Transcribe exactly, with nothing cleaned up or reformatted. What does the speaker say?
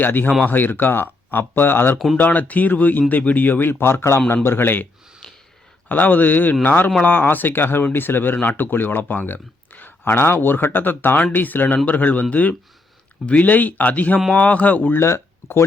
அதிகமாக இருக்கா? அப்போ அதற்குண்டான தீர்வு இந்த வீடியோவில் பார்க்கலாம் நண்பர்களே. அதாவது நார்மலாக ஆசைக்காக வேண்டி சில பேர் நாட்டுக்கோழி வளர்ப்பாங்க. ஆனால் ஒரு கட்டத்தை தாண்டி சில நண்பர்கள் வந்து விலை அதிகமாக உள்ள கோழி.